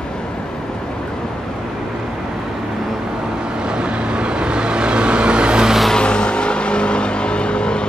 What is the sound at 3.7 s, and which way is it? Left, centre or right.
Vehicle, right.